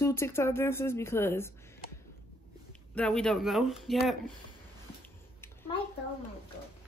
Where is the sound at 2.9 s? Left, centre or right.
Centre.